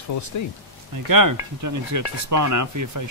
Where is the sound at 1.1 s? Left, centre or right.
Right.